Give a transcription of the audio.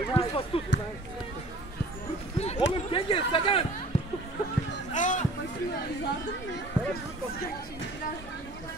Yunus bas tut. Oğlum gel gel Sakan.